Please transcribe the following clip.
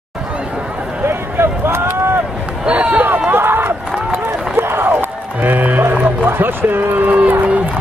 And touchdown.